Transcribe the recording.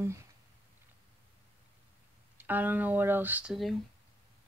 I don't know what else to do.